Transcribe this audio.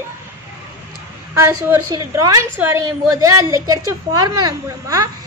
அது ஒரு சில டிராயிங்ஸ் வரையும் போது அதில் கிடைச்ச ஃபார்முலா மூலமாக.